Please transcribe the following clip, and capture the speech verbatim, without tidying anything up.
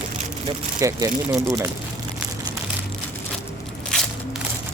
เดี๋ยวแกะแกะนี่ดูดูหน่อย